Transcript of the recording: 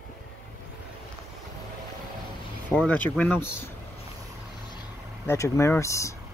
Four electric windows, electric mirrors.